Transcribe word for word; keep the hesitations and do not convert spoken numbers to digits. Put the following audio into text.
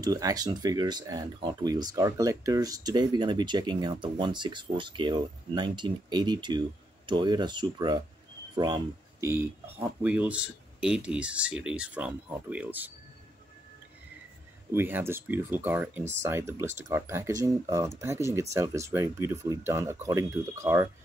To action figures and Hot Wheels car collectors. Today we're gonna be checking out the one sixty-four scale nineteen eighty-two Toyota Supra from the Hot Wheels eighties series from Hot Wheels. We have this beautiful car inside the blister card packaging. Uh, the packaging itself is very beautifully done according to the car.